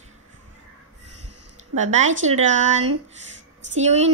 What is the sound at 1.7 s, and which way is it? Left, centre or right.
Speech, right.